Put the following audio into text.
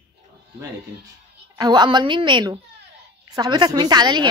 مالك انت؟ هو امال مين ماله؟ صاحبتك مين؟ تعالى لي.